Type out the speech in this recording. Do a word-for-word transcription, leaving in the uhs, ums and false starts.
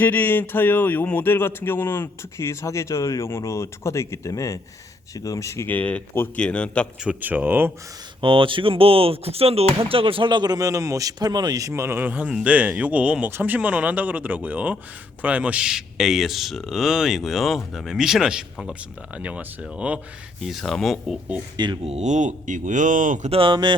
미쉐린 타이어 요 모델 같은 경우는 특히 사계절용으로 특화되어 있기 때문에 지금 시기에 꽂기에는 딱 좋죠. 어, 지금 뭐 국산도 한 짝을 살라 그러면은 뭐 십팔만 원, 이십만 원 하는데 요거 뭐 삼십만 원 한다 그러더라고요. 프라이머시 에이에스이고요. 그다음에 미시나씨 반갑습니다. 안녕하세요. 이삼오 오오일구이고요. 그다음에.